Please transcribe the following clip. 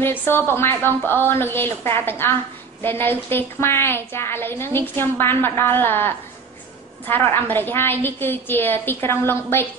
រាបសួរពុកម៉ែបងប្អូនលោកយាយលោកតាទាំងអស់ដែលនៅប្រទេសខ្មែរចាឥឡូវនេះនាងខ្ញុំបានមកដល់សហរដ្ឋអាមេរិកហើយនេះគឺជាទីក្រុងឡុងបិច។